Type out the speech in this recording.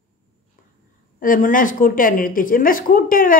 அது முன்னே ஸ்கூட்டர் நிறுத்திச்சு. இது மாதிரி ஸ்கூட்டர்.